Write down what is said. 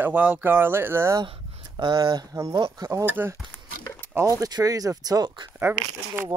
Wild garlic there, and look, all the trees have took, every single one.